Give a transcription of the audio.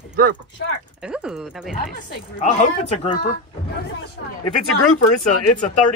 Grouper. Shark. Ooh, that'd be nice. I hope it's a grouper. If it's a grouper, it's a 30.